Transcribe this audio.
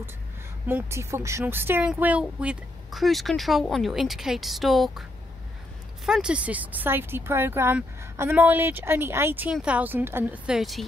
Multifunctional steering wheel with cruise control on your indicator stalk, front assist safety program, and the mileage only 18,030